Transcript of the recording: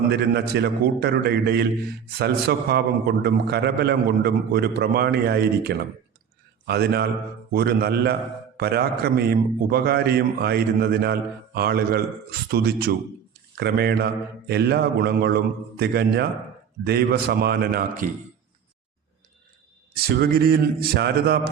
വന്നിരുന്ന ചില കൂട്ടരുടെ ഇടയിൽ സൽസ്വഭാവം കൊണ്ടും കരബലം കൊണ്ടും ഒരു പ്രമാണിയായിരിക്കണം. അതിനാൽ ഒരു നല്ല പരാക്രമിയും ഉപകാരിയും ആയിരുന്നതിനാൽ ആളുകൾ സ്തുതിച്ചു. ക്രമേണ എല്ലാ ഗുണങ്ങളും തികഞ്ഞ ദൈവസമാനനാക്കി. ശിവഗിരിയിൽ ശാരദാ.